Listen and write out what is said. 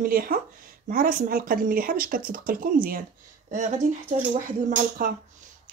المليحه مع راس معلقه المليحه باش كتدق لكم مزيان. غادي نحتاجوا واحد المعلقة.